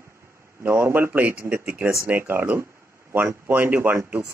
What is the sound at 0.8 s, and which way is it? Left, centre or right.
Speech, right.